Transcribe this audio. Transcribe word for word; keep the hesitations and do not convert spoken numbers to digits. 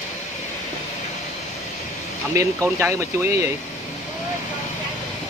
អត់មានកូនចៅមកជួយអីហី?